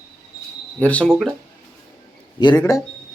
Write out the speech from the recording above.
ये रे शंभू इकडे, ये रे इकडे.